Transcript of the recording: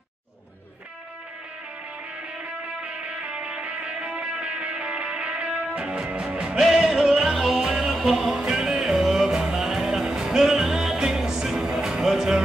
Well, I went a walking the other night, and I didn't see a